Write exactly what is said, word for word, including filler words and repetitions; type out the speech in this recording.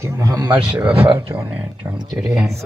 कि मोहम्मद से वफा तूने तो हम तेरे हैं।